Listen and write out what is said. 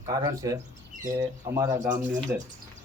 કારણ છે કે અમારા ગામની અંદર